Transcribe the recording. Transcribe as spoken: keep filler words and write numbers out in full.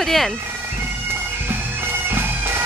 Put in.